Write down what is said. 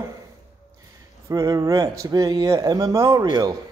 for to be a memorial.